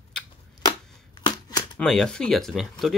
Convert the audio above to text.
まあ安いやつね。とり